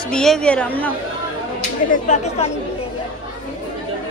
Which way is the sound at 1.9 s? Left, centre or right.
Left.